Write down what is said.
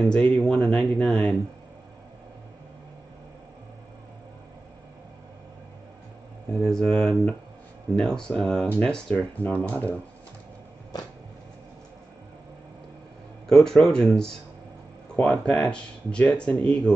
81 to 99. That is Nestor Normado. Go Trojans. Quad patch, Jets and Eagles.